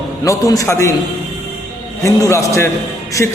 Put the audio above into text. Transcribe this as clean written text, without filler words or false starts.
নতুন স্বাধীন হিন্দু রাষ্ট্রের।